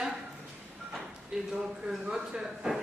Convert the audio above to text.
Et donc, vote.